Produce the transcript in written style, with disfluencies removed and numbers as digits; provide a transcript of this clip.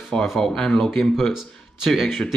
5 volt analog inputs, 2 extra